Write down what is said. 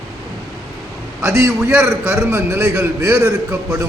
அதி உயர் கர்ம நிலைகள் வேறறுக்கப்படும்.